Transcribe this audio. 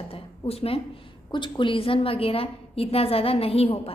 है, उसमें कुछ कोलिजन वगैरह इतना ज़्यादा नहीं हो पाता।